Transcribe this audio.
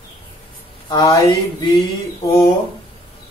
IBO।